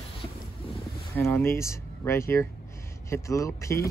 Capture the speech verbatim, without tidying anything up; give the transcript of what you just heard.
And on these right here, hit the little P.